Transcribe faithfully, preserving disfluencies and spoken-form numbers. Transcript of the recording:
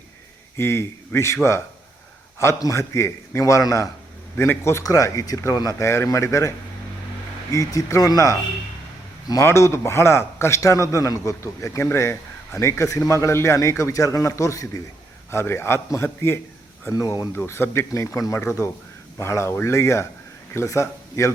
ಈ ವಿಶ್ವ ಆತ್ಮಹತ್ಯೆ ನಿವಾರಣಾ ದಿನಕ್ಕೋಸ್ಕರ ಈ ಚಿತ್ರವನ್ನು ತಯಾರಿ ಮಾಡಿದ್ದಾರೆ. ಈ ಚಿತ್ರವನ್ನು ಮಾಡುವುದು ಬಹಳ ಕಷ್ಟ ಅನ್ನೋದು ನನಗೆ ಗೊತ್ತು. ಯಾಕೆಂದರೆ ಅನೇಕ ಸಿನಿಮಾಗಳಲ್ಲಿ ಅನೇಕ ವಿಚಾರಗಳನ್ನ ತೋರಿಸಿದ್ದೀವಿ. ಆದರೆ ಆತ್ಮಹತ್ಯೆ ಅನ್ನುವ ಒಂದು ಸಬ್ಜೆಕ್ಟ್ನ ಇಟ್ಕೊಂಡು ಮಾಡಿರೋದು ಬಹಳ ಒಳ್ಳೆಯ ಕೆಲಸ. ಎಲ್ಲರೂ.